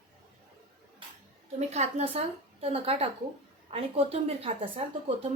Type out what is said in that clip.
तुम्ही खात नसाल तर नका टाकू आणि कोथिंबीर खात असाल तर कोथिंबीर.